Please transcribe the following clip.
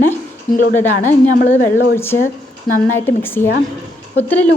Included ആണ്. ഇനി നമ്മളത് വെള്ളം ഒഴിച്ച് നന്നായിട്ട് മിക്സ് ചെയ്യാം. ഒത്തിരി.